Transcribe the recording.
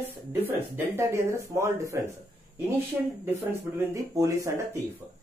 Difference delta D ಅಂದ್ರೆ small difference, initial difference between the police and a thief.